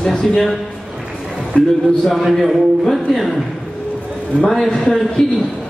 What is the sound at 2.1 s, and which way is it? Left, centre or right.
A man's voice, centre.